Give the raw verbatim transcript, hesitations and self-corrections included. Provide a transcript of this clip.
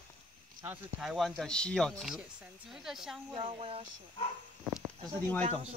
它是台湾的稀有植物。有一个香味。有，我有写。这是另外一种。